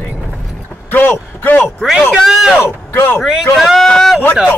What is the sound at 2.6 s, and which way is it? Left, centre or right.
Speech, left.